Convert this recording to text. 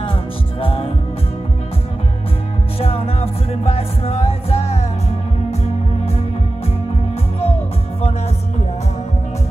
Am Strand, schauen auf zu den weißen Häusern von Asilah.